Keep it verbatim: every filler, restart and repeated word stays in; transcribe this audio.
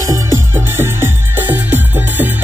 (no speech)